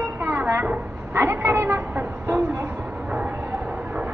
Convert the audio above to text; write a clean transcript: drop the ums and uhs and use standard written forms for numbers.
ーターは歩かれますと危険です。